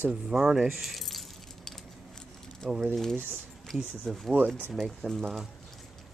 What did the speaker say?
Of varnish over these pieces of wood to make them.